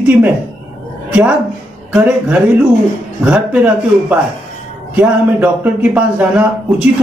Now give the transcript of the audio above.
में क्या करें घरेलू घर पे रह के उपाय? क्या हमें डॉक्टर के पास जाना उचित?